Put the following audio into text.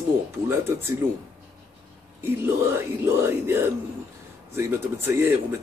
פעולת הצילום, היא לא העניין, זה אם אתה מצייר או.